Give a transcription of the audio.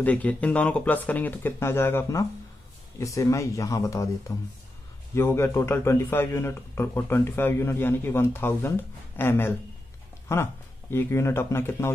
देखिए इन दोनों को प्लस करेंगे तो कितना आ जाएगा अपना, इसे मैं यहाँ बता देता हूँ। ये हो गया टोटल 25 यूनिट और 25 यूनिट यानी कि 1000 ml, है ना। एक यूनिट अपना कितना हो